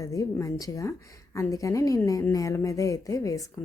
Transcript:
మంచిగా. అందుకనే నేను నేల మీద అయితే వేసుకున్నాను.